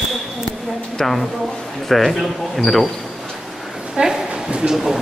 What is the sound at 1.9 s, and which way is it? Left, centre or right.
Speech, centre.